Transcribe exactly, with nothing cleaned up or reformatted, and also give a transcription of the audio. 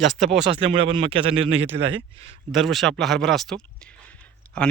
जास्त पाऊस असल्यामुळे आपण मक्याचा निर्णय घेतलेला आहे. दरवर्षी आपला हरभरा असतो. आणि.